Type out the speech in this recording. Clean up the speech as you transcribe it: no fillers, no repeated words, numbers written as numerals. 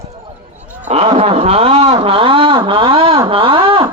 ఆహాహాహాహా.